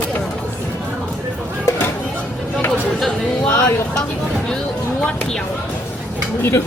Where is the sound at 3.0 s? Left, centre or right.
Centre.